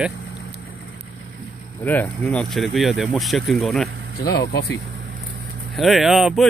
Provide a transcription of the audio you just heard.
Hnub no tsev kuj yog tias muaj siab kawg nkaus na. Hey,